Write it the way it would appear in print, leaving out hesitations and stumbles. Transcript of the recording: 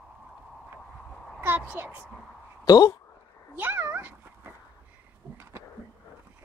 Cupcakes. Tu? Yeah.